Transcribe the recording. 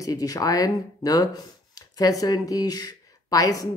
Sie dich ein, ne? Fesseln dich, beißen.